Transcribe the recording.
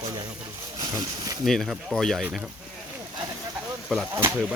ครับนี่นะครับปอใหญ่นะครับ ปลัดอำเภอบ้าน